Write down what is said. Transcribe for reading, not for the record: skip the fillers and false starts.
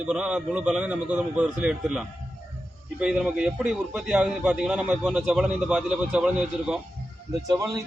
முழு பலனை நமக்கு வந்து 30 வருஷத்துல எடுத்துடலாம். இப்போ இது நமக்கு எப்படி உற்பத்தி ஆகுதுன்னு பார்த்தீங்கன்னா, நம்ம இப்போ இந்த செவலனி இந்த பாத்தியில் இப்போ செவலனி வச்சுருக்கோம். இந்த செவலனி.